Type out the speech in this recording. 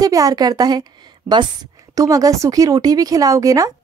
प्यार करता है। बस तुम अगर सूखी रोटी भी खिलाओगे ना।